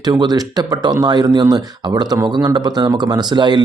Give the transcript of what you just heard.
ഏറ്റവും കൂടുതൽ ഇഷ്ടപ്പെട്ട ഒന്നായിരുന്നു എന്ന് അവിടുത്തെ മുഖം കണ്ടപ്പോൾ തന്നെ നമുക്ക് മനസ്സിലായില്ലേ?